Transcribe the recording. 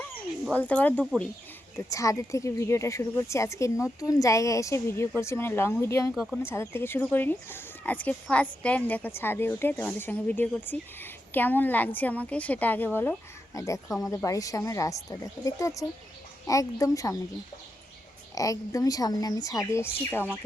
বলতে পারো দুপুরই। তো ছাদের থেকে ভিডিওটা শুরু করছি। আজকে নতুন জায়গায় এসে ভিডিও করছি, মানে লং ভিডিও আমি কখনো ছাদের থেকে শুরু করিনি। আজকে ফার্স্ট টাইম দেখো ছাদে উঠে তোমাদের সঙ্গে ভিডিও করছি। কেমন লাগছে আমাকে সেটা আগে বলো। আর দেখো আমাদের বাড়ির সামনে রাস্তা, দেখো দেখতে পাচ্ছ একদম সামনে, একদমই সামনে আমি ছাদে এসেছি। তো আমাকে।